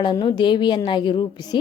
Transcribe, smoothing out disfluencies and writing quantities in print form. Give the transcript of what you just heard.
ದೇವಿಯನ್ನಾಗಿ ರೂಪಿಸಿ.